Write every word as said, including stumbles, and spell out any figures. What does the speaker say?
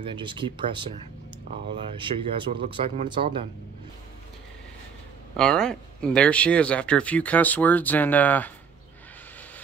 And then just keep pressing her. I'll uh, show you guys what it looks like when it's all done. All right, there she is after a few cuss words and uh,